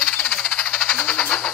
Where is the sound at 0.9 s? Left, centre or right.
Left.